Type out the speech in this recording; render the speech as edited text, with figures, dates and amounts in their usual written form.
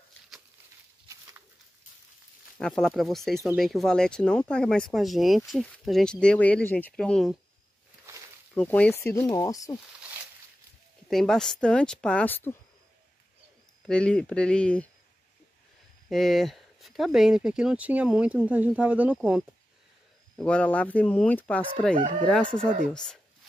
A falar pra vocês também que o Valete não tá mais com a gente. A gente deu ele, gente, pra um conhecido nosso, que tem bastante pasto, pra ele ficar bem, né? Porque aqui não tinha muito, então a gente não tava dando conta. Agora lá tem muito pasto pra ele, graças a Deus.